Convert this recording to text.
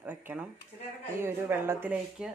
വെക്കണം. ഈ ഒരു വെള്ളത്തിലേക്ക്.